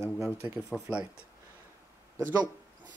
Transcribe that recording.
I'm going to take it for flight. Let's go!